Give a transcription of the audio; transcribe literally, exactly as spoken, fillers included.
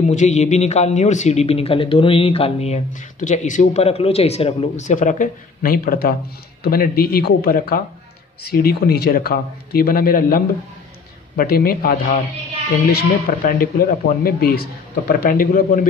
मुझे ये भी निकालनी है और सी डी भी निकालनी है, दोनों ही निकालनी है। तो चाहे इसे ऊपर रख लो चाहे इसे रख लो, उससे फ़र्क नहीं पड़ता। तो मैंने डी ई को ऊपर रखा, सी डी को नीचे रखा, तो ये बना मेरा लंब बटे में आधार, इंग्लिश में परपेंडिकुलर अपॉन में बेस। तो परपेंडिकुलर अपॉन।